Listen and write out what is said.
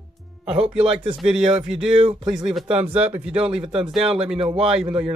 I hope you like this video. If you do, please leave a thumbs up. If you don't, leave a thumbs down. Let me know why, even though you're